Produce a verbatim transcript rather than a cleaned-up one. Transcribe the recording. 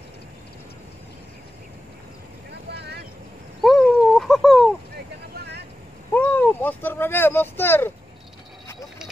Wuh, wuh, monster brother, monster.